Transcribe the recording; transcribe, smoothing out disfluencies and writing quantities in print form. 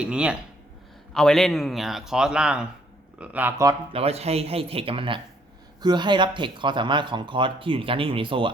นี้เอาไว้เล่นคอร์สล่าง ลากอสแล้วว่าใช้ให้เทคกับมันนะ คือให้รับเทคความสามารถของคอร์สที่อยู่การที่อยู่ใน soul